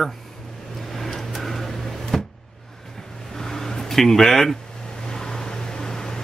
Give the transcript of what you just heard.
King bed.